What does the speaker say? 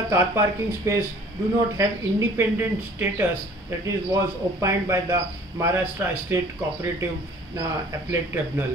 Car parking space do not have independent status, that is was opined by the Maharashtra State Cooperative Appellate Tribunal.